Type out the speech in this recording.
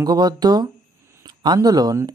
সংঘবদ্ধ আন্দোলন।